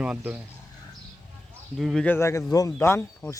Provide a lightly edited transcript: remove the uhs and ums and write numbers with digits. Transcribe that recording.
মাধ্যমে। 2 বিঘা জায়গায় ধান।